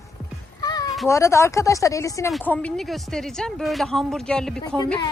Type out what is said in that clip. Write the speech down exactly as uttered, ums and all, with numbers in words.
Bu arada arkadaşlar, Elif Sinem kombinini göstereceğim. Böyle hamburgerli bir kombin.